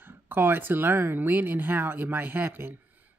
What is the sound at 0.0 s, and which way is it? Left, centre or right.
Speech, right.